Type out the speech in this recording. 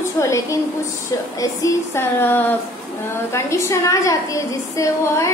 हो, लेकिन कुछ ऐसी कंडीशन आ जाती है जिससे वो है।